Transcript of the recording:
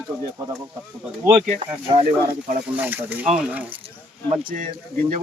కొంచెం ఎక్కువ తక్కువ తక్కువ ఉంటుంది. గాలి వానకు పడకుండా ఉంటది. మంచి గింజ.